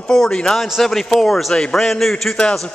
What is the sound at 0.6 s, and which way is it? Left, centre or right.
Speech, centre.